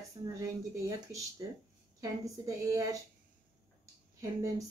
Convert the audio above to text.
Saksının rengi de yakıştı. Kendisi de eğer pembemsi.